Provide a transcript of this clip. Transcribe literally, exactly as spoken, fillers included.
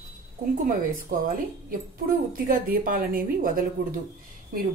కుంకుమ వేసుకోవాలి. ఎప్పుడూ ఉత్తిగా దీపాలనేవి వదలకూడదు. మీరు.